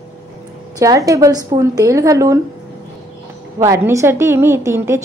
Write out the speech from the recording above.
4 tablespoon तेल घालून वाढणीसाठी मी 3 ते